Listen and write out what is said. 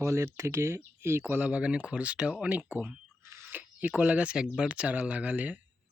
ফলের থেকে এই কলা বাগানের খরচটা অনেক কম। এই কলা গাছ একবার চারা লাগালে।